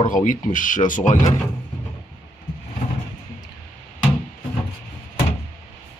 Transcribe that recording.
غويط مش صغير.